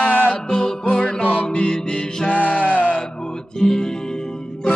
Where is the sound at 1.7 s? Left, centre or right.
Left.